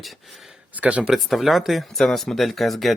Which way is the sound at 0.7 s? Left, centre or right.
Right.